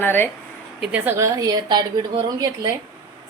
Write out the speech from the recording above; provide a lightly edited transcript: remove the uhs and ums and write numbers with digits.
आहे. इथे सगळं हे ताटबीट भरून घेतलंय.